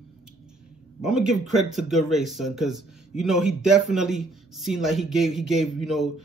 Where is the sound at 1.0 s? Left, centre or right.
Centre.